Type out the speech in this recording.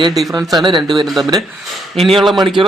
Difference ആണ് രണ്ടുപേരും തമ്മിൽ. ഇനിയുള്ള മണിക്കൂർ.